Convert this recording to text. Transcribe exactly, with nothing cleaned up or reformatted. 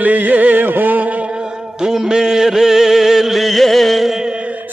लिए हूँ, तू मेरे लिए।